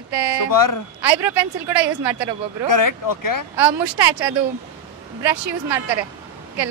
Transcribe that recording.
ಮತ್ತೆ super. Eyebrow pencil ಕೂಡ use ಮಾಡ್ತಾರೆ ಒಬ್ಬೊಬ್ರು. Correct, okay. ಮುಸ್ಟ್ಯಾಚ್ ಅದು ಬ್ರಷ್ ಯೂಸ್ ಮಾಡ್ತಾರೆ.